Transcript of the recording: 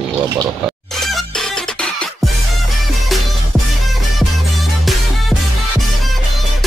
Wabarakatuh.